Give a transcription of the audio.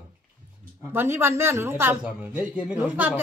วันนี้วันแม่หนูต้องตาม Äpfel sammeln. Nee, ich gehe mit. หนูต้องตาม